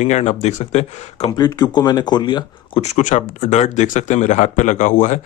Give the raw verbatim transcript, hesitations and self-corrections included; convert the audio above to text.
And आप देख सकते हैं कंप्लीट क्यूब को मैंने खोल लिया। कुछ कुछ आप डर्ट देख सकते हैं मेरे हाथ पे लगा हुआ है।